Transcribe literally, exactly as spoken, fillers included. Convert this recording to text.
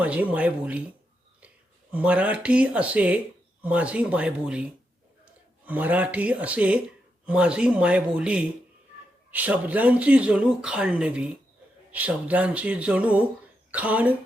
माझी मायबोली. मराठी असे माझी मायबोली, मराठी असे माझी मायबोली, शब्दांची जणू खाण नवी, शब्दांची जणू खाण.